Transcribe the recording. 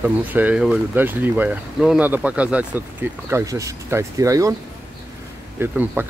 Потому что я говорю, дождливая. Но надо показать все-таки, как же китайский район. Это мы.